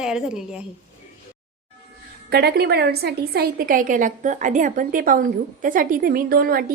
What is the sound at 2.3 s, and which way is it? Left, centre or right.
A woman's voice, right.